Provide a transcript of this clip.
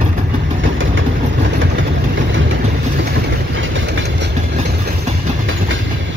(no speech)